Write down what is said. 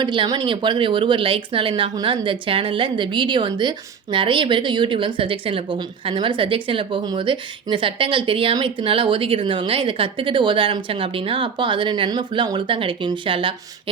மட்டும் இல்லாமல் நீங்கள் போடக்கூடிய ஒரு ஒரு லைக்ஸ்னால என்ன ஆகும்னா, இந்த சேனலில் இந்த வீடியோ வந்து நிறைய பேருக்கு யூடியூப்ல வந்து சஜெக்ஷனில் போகும். அந்த மாதிரி சஜெக்ஷனில் போகும்போது இந்த சட்டங்கள் தெரியாமல் இத்தனை நாளாக ஓதிக்கிட்டு இருந்தவங்க இதை கற்றுக்கிட்டு ஓத ஆரம்பிச்சாங்க அப்படின்னா அப்போ அதோட நன்மை ஃபுல்லாக உங்களுக்கு தான் கிடைக்கும் இன்ஷா அல்லாஹ்.